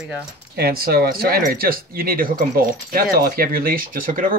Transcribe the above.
We go. And so anyway, just you need to hook them both. That's all. If you have your leash, just hook it over.